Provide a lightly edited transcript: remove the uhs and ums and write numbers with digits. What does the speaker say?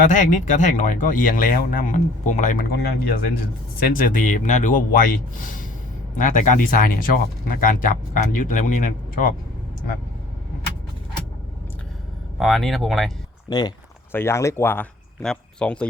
ระแทกนิดกระแทกหน่อยก็เอียงแล้วนะมันพวงมาลัยมันค่อนข้างที่จะ sensitive นะหรือว่าไว นะแต่การดีไซน์เนี่ยชอบนะการจับการยึดอะไรพวกนี้นะชอบนะ ประมาณนี้นะพวงมาลัยนี่ใส่ยางเล็กกว่านะครับ24